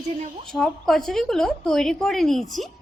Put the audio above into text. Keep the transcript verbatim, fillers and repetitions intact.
সব কচুরিগুলো তৈরি করে নিয়েছি।